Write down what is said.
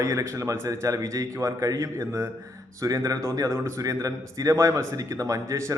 ഇലക്ഷനിൽ മത്സരിച്ചാൽ വിജയിക്കുവാൻ കഴിയും എന്ന് സുരേന്ദ്രൻ തോന്നി. അതുകൊണ്ട് സുരേന്ദ്രൻ സ്ഥിരമായി മത്സരിക്കുന്ന മഞ്ചേശ്വരം